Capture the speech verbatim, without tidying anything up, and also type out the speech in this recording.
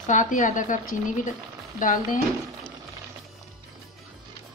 साथ ही आधा कप चीनी भी डाल दें।